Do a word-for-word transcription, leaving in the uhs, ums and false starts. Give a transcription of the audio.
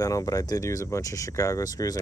But I did use a bunch of Chicago screws.